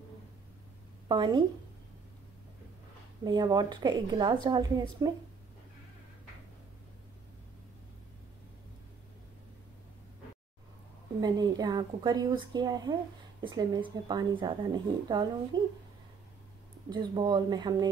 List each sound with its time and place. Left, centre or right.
1.0 s a woman's voice: centre
3.3 s a woman's voice: centre
11.1 s a woman's voice: centre
16.9 s a woman's voice: centre